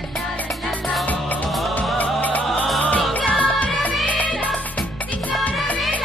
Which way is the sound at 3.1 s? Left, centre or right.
Left.